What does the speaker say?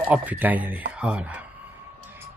Oh putain, oh là.